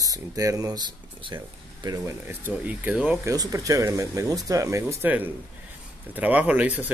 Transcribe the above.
Internos, o sea, pero bueno, esto y quedó súper chévere. Me gusta el trabajo, lo hice hace.